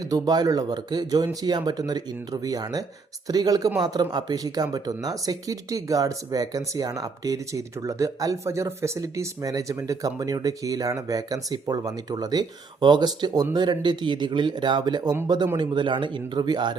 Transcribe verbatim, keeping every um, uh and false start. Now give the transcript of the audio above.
ദുബായിലുള്ളവർക്ക് join ചെയ്യാൻ പറ്റുന്ന ഒരു ഇന്റർവ്യൂ ആണ്. സ്ത്രീകൾക്ക് മാത്രം അപേക്ഷിക്കാൻ പറ്റുന്ന സെക്യൂരിറ്റി ഗാർഡ്സ് വേക്കൻസിയാണ് അപ്ഡേറ്റ് ചെയ്തിട്ടുള്ളത്. അൽ ഫജർ ഫെസിലിറ്റീസ് മാനേജ്മെന്റ് കമ്പനിയുടെ കീഴിലാണ് വേക്കൻസി ഇപ്പോൾ വന്നിട്ടുള്ളത്. ഓഗസ്റ്റ് ഒന്ന്, രണ്ട് തീയതികളിൽ രാവിലെ ഒമ്പത് മണി മുതലാണ് ഇന്റർവ്യൂ.